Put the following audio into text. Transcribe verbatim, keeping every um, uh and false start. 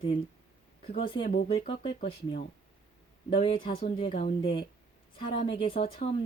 그것의 목을 꺾을 것이며 너의 자손들 가운데 사람에게서 처음.